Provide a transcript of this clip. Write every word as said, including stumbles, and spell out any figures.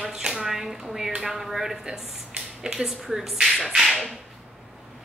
Worth trying later down the road if this if this proves successful.